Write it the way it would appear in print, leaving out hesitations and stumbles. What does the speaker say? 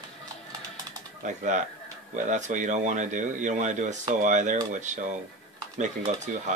Like that. Well, that's what you don't want to do. You don't want to do it so either, which will make them go too high.